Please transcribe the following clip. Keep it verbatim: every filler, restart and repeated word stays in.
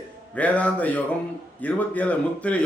வேதாந்த யோகம், இருபத்தி ஏழு முத்திரை.